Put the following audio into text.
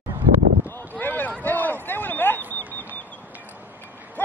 Stay with him, stay with him, stay with him, man.